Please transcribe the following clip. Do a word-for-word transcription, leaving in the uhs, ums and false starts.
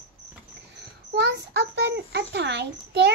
Once upon a time, there.